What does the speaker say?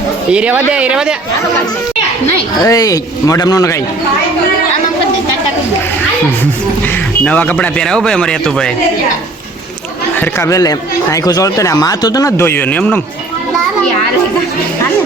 એ રેવા દે, એ રેવા દે. નહીં. એ મોઢામાં નો નખાય. નવા કપડા પહેરાવો ભાઈ અમારે હેતુભાઈ. હરખા પેલે આંખો સોળતો ને, આ માથું તો નથી ધોયું ને એમનું.